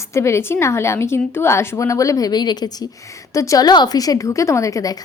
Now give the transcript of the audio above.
আসতে পেরেছি, না হলে আমি কিন্তু আসবো না বলে ভেবেই রেখেছি। তো চলো অফিসে ঢুকে তোমাদেরকে দেখা।